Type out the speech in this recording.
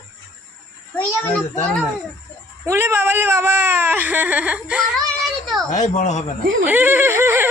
হয়ে যাবে না, বড় হয়ে গেছে। উলে বাবা লে বাবা। বড় হয়ে গেছে তো। এই বড় হবে না।